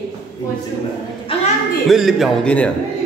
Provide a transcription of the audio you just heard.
ꯅꯣꯏ ꯂꯤꯞ ꯌꯥꯎꯗꯦꯅꯦ꯫